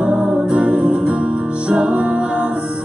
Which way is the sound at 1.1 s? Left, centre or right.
Right.